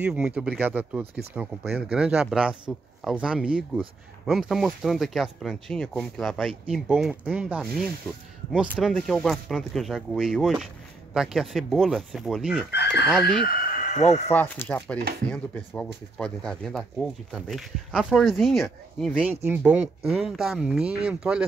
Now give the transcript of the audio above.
Muito obrigado a todos que estão acompanhando. Grande abraço aos amigos. Vamos estar mostrando aqui as plantinhas, como que ela vai em bom andamento. Mostrando aqui algumas plantas que eu já aguei hoje. Tá aqui a cebola, cebolinha. Ali o alface já aparecendo, pessoal. Vocês podem estar vendo a couve também. A florzinha vem em bom andamento. Olha.